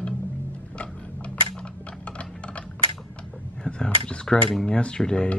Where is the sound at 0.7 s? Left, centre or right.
Left.